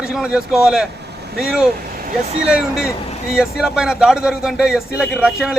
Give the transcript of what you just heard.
పరిశీలన చేసుకోవాలి. మీరు ఎస్సీలై ఉండి ఈ ఎస్సీల పైన దాడి జరుగుతుంటే ఎస్సీలకి రక్షణ.